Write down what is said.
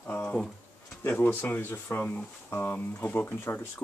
Yeah, well, some of these are from Hoboken Charter School.